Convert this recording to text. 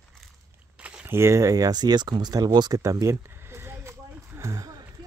Y así es como está el bosque también.